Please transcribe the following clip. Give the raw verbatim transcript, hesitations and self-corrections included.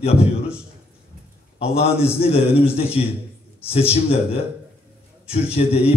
Yapıyoruz. Allah'ın izniyle önümüzdeki seçimlerde Türkiye'de iyi